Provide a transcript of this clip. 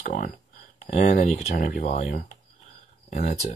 Gone. And then you can turn up your volume. And that's it.